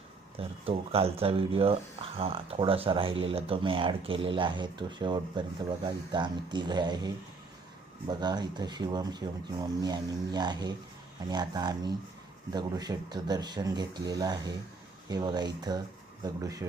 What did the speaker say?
तर तो कालचा व्हिडिओ हा थोडासा राहिलेला, तो मी ॲड केलेला आहे, तो शेवटपर्यंत बघा. इथं आम्ही तिघे आहे बघा, इथं शिवम, शिवमची मम्मी आणि मी आहे. आणि आता आम्ही दगडूशेठचं दर्शन घेतलेलं आहे. हे बघा, इथं दगडूशेठ.